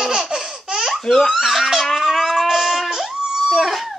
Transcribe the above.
うわ。